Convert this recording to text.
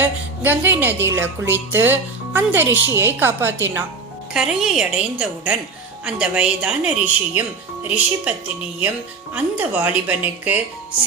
கங்கை நதியில குளித்து அந்த ரிஷியை காப்பாத்தினான். கரையை அடைந்தவுடன் அந்த வயதான ரிஷியும் ரிஷி பத்தினியும் அந்த வாலிபனுக்கு